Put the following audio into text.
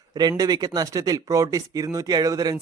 2 wicket നഷ്ടത്തിൽ Proteas 270 runs.